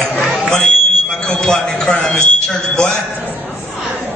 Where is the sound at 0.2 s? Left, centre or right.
Centre.